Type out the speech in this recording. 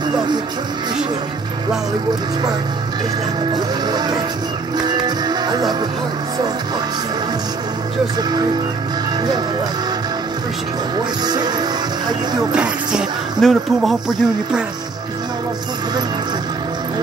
Love you, appreciate it. Lollywood inspired Islam about the I love your heart and soul. Fuck yeah. Joseph Creeper, love, I love you. Appreciate your voice. How you doing, Pakistan? Luna Puma, hope we're doing you proud. You know, love.